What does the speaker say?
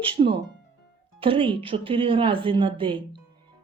3-4 рази на день.